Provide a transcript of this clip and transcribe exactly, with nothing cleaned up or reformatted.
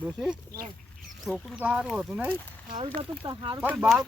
ડોશી, છોકરું તો સારું હતું નહીં? સારું તો તો સારું. પણ બાળ.